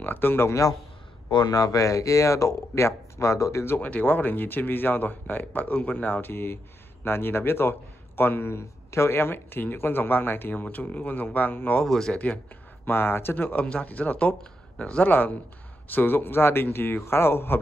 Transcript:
Tương đồng nhau. Còn về cái độ đẹp và độ tiện dụng ấy thì các bác có thể nhìn trên video rồi. Đấy, bác ưng con nào thì là nhìn là biết rồi. Còn theo em ấy thì những con dòng vang này thì là một trong những con dòng vang nó vừa rẻ tiền mà chất lượng âm ra thì rất là tốt, rất là sử dụng gia đình thì khá là hợp.